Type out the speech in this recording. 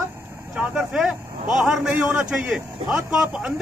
चादर से बाहर नहीं होना चाहिए। हाथ को आप अंदर।